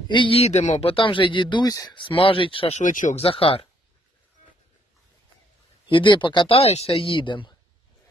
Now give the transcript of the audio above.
І їдемо, бо там вже дідусь смажить шашличок. Захар. Іди покатаєшся, їдемо.